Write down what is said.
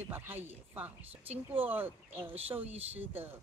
把它野放。经过兽医师的。